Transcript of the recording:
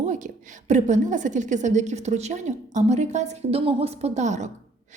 Років припинилася тільки завдяки втручанню американських домогосподарок.